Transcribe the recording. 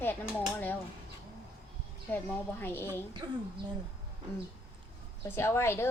พทย์นำหมอแล้ว แพทย์หมอบ่ให้เอง แม่น ข้อยสิเอาไว้เด้อ